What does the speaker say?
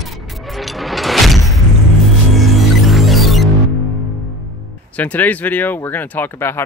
So in today's video, we're going to talk about how